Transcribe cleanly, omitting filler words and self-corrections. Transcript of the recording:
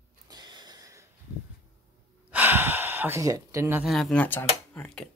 Okay, good. Did nothing happen that time. Alright, good.